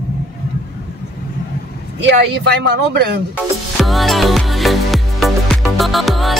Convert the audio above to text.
E aí vai manobrando.